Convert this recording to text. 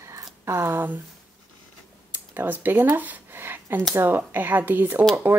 That was big enough. And so I had these, or